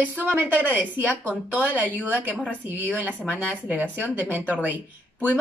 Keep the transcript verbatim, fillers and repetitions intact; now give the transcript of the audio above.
Estoy sumamente agradecida con toda la ayuda que hemos recibido en la semana de aceleración de Mentor Day. Pudimos